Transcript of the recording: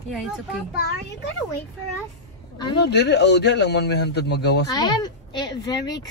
Yeah, it's okay. Papa, are you gonna wait for us? Ano, dire oh, diya lang man may hantod magawas mo. I am very.